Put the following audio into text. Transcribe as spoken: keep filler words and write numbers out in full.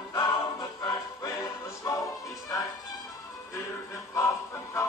Down the track with a smoky stack. Hear him puff and cough.